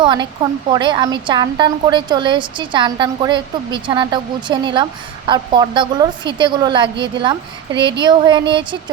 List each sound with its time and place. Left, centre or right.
0.0 s a woman's voice: centre